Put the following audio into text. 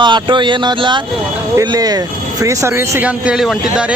Auto ಏನಲ್ಲ, ಇಲ್ಲಿ free ಸರ್ವಿಸಿಗೆ ಅಂತೇಳಿ ಹೊಂಟಿದ್ದಾರೆ.